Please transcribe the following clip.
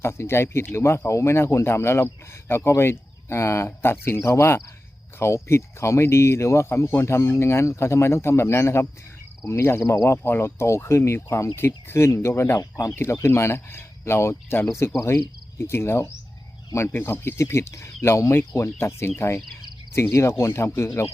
ตัดสินใจผิดหรือว่าเขาไม่น่าควรทำแล้วเราก็ไป ตัดสินเขาว่าเขาผิดเขาไม่ดีหรือว่าเขาไม่ควรทำอย่างนั้น เขาทำไมต้องทำแบบนั้นนะครับ ผมนี่อยากจะบอกว่าพอเราโตขึ้นมีความคิดขึ้น ยกระดับความคิดเราขึ้นมานะ เราจะรู้สึกว่าเฮ้ยจริง ๆ แล้ว มันเป็นความคิดที่ผิด เราไม่ควรตัดสินใคร สิ่งที่เราควรทำคือเรา